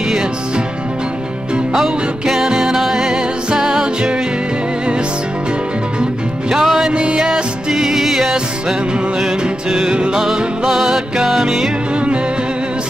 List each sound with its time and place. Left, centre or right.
1.7 s music: centre
6.5 s music: centre
6.9 s music: right
7.7 s music: centre
9.9 s music: right
10.2 s music: centre